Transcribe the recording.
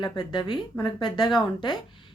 ఇలా పెద్దవి మనకు పెద్దగా ఉంటే.